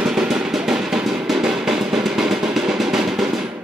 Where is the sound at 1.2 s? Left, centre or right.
Centre.